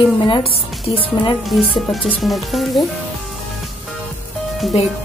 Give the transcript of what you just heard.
Minutes, 30 minute, 20 से 25 minute का ये बेक।